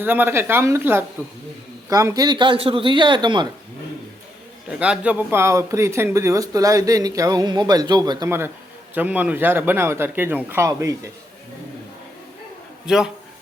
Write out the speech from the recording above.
તમારે કઈ કામ નથી લાગતું? કામ કેરી કાલ શરૂ થઈ જાય તમારે? તો આજ જો પપ્પા હવે ફ્રી થઈને બધી વસ્તુ લાવી દે ને કે હવે હું મોબાઈલ જોઉં ભાઈ, તમારે જમવાનું જ્યારે બનાવે ત્યારે કહેજો, હું ખાવા બેસી જઈશ. જો.